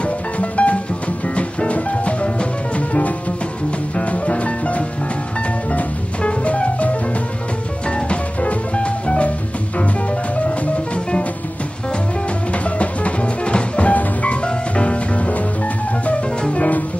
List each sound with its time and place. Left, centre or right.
0.0 s music: left
12.6 s music: left